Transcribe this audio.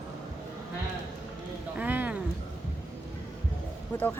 อุโต